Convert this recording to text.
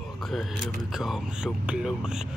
Okay, here we go. I'm so close.